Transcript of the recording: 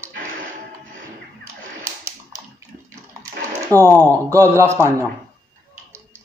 No, gol della Spagna.